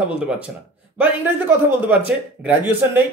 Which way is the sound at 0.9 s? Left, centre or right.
Centre.